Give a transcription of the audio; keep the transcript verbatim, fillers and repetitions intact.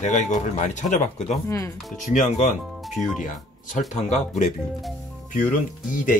내가 이거를 많이 찾아봤거든. 음. 중요한 건 비율이야. 설탕과 물의 비율. 비율은 이 대.